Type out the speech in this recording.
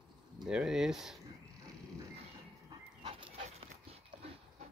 There it is.